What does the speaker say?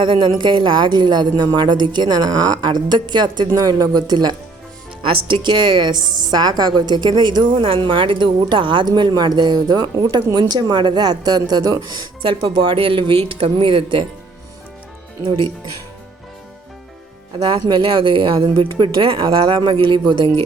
ಆದರೆ ನನ್ನ ಕೈಯಲ್ಲಿ ಆಗಲಿಲ್ಲ ಅದನ್ನು ಮಾಡೋದಕ್ಕೆ. ನಾನು ಅರ್ಧಕ್ಕೆ ಹತ್ತಿದ್ನೋ ಇಲ್ಲೋ ಗೊತ್ತಿಲ್ಲ, ಅಷ್ಟಕ್ಕೆ ಸಾಕಾಗೋಯ್ತು. ಯಾಕೆಂದರೆ ಇದು ನಾನು ಮಾಡಿದ್ದು ಊಟ ಆದಮೇಲೆ ಮಾಡಿದೆ, ಇದು ಊಟಕ್ಕೆ ಮುಂಚೆ ಮಾಡಿದ್ರೆ ಹತ್ತೋಂಥದ್ದು ಸ್ವಲ್ಪ ಬಾಡಿಯಲ್ಲಿ ವೆಯ್ಟ್ ಕಮ್ಮಿ ಇರುತ್ತೆ ನೋಡಿ. ಅದಾದಮೇಲೆ ಅದನ್ನು ಬಿಟ್ಬಿಟ್ರೆ ಅದು ಆರಾಮಾಗಿ ಇಳಿಬೋದು ಹಂಗೆ.